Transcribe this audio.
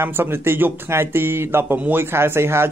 30នាទីយប់ថ្ងៃទី16ខែសីហា។